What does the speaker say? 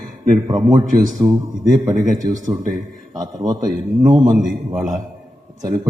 నేను ప్రమోట్ చేస్తూ ఇదే పనిగా చేస్తుంటే ఆ తర్వాత ఎన్నో మంది వాళ్ళ చనిపోయి.